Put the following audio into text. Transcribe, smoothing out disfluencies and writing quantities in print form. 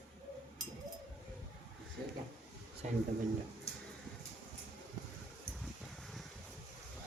Sign.